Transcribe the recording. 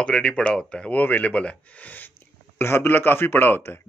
Ready पड़ा होता है, वो अवेलेबल है अल्हम्दुलिल्लाह, काफ़ी पड़ा होता है।